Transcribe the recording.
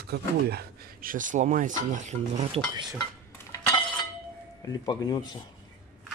Какую? Сейчас сломается нахрен вороток и все. Или погнется.